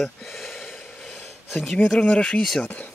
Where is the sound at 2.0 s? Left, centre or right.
Centre.